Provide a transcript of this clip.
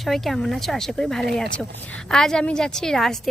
সবাই কেমন আছো? আশা করি ভালোই আছো। আজ আমি যাচ্ছি রাস।